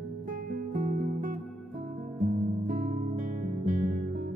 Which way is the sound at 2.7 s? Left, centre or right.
Right.